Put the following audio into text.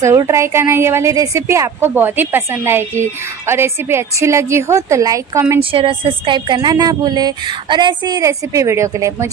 ज़रूर ट्राई करना, ये वाली रेसिपी आपको बहुत ही पसंद आएगी। और रेसिपी अच्छी लगी हो तो like, comment, share और सब्सक्राइब करना ना भूलें। और ऐसी ही रेसिपी वीडियो के लिए मुझे।